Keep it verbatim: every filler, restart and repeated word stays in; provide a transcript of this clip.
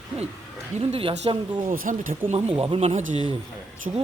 그냥 이런 데 야시장도 사람들 데리고 오면 한번 와볼만 하지. 주고.